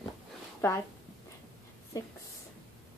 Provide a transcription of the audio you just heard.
5, 6.